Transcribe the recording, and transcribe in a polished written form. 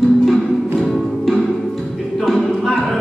It don't matter.